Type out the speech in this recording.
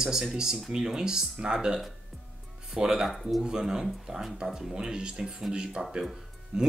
65 milhões, nada fora da curva não, tá? Em patrimônio, a gente tem fundos de papel muito